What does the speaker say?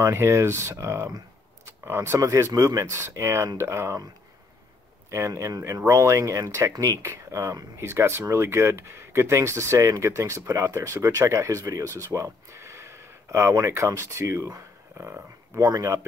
On some of his movements and rolling and technique. He's got some really good things to say and good things to put out there. So go check out his videos as well when it comes to warming up.